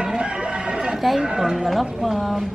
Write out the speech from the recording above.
Cháy còn là lớp.